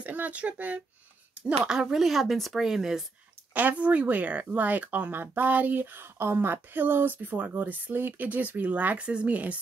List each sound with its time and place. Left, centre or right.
0.0 s speech: right
1.6 s speech: centre
3.5 s speech: right